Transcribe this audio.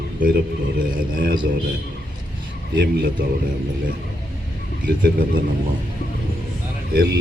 ಭೈರಪ್ಪನವರೇ, ನಯಾಜ್ ಅವರೇ, ಹೇಮಲತಾ ಅವರೇ, ಆಮೇಲೆ ಇಲ್ಲಿರ್ತಕ್ಕಂಥ ನಮ್ಮ ಎಲ್ಲ.